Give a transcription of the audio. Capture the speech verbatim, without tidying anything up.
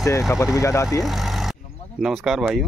इससे खपत भी ज़्यादा आती है। नमस्कार भाइयों।